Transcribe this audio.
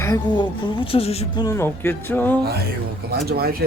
아이고, 불 붙여주실 분은 없겠죠? 아이고, 그만 좀 하세요.